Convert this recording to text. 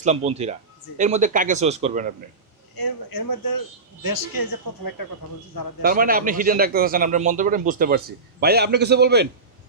ইসলামপন্থীরা, এর মধ্যে কাকে চয়েস করবেন আপনি? এর মধ্যে দেশকে, যে প্রথম একটা কথা বলছি, যারা তার মানে আপনি হিডেন রাখতে চাচ্ছেন, আপনার মন্তব্যটা আমি বুঝতে পারছি। ভাইয়া, আপনি কিছু বলবেন?